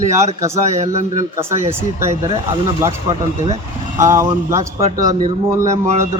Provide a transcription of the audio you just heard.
ಯಾರು ಕಸ ಎಲ್ಲಂದ್ರಲ್ಲಿ ಕಸ ಎಸೀತಾ ಇದ್ದಾರೆ, ಅದನ್ನು ಬ್ಲಾಕ್ ಸ್ಪಾಟ್ ಅಂತೇವೆ. ಆ ಒಂದು ಬ್ಲಾಕ್ ಸ್ಪಾಟ್ ನಿರ್ಮೂಲನೆ ಮಾಡೋದ್ರ.